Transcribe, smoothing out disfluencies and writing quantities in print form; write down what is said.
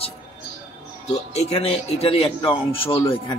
তো এখানে এটারই একটা অংশ হলো এখানে।